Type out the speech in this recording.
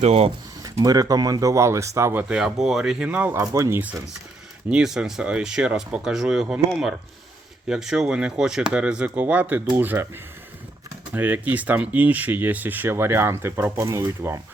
Ми рекомендували ставити або оригінал, або Nissens. Nissens, ще раз покажу його номер. Якщо ви не хочете ризикувати дуже, якісь там інші є ще варіанти, пропонують вам.